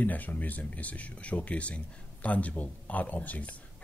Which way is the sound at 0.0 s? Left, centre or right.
Left.